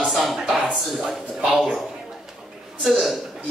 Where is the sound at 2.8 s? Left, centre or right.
Centre.